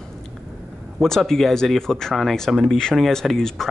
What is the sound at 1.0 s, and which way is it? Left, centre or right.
Speech, centre.